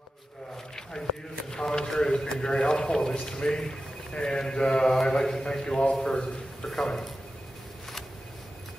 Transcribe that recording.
Ideas and commentary has been very helpful, at least to me, and I'd like to thank you all for coming.